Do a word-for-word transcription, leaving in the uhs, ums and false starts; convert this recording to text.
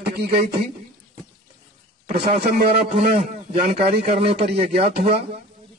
की गई थी। प्रशासन द्वारा पुनः जानकारी करने पर यह ज्ञात हुआ।